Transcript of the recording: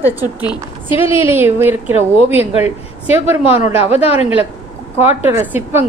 சுற்றி சிவலீலையை விவரிக்கிற ஓவியங்கள், சிவபெருமானோட அவதாரங்களை காட்டுற சிற்பங்கள்.